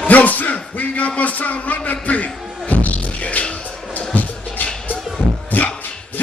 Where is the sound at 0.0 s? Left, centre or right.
Left.